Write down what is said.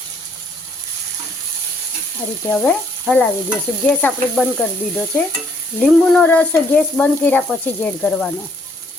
આ રીતે હવે હલાવી દઈશું. ગેસ આપણે બંધ કરી દીધો છે. લીંબુનો રસ ગેસ બંધ કર્યા પછી જ એડ કરવાનો.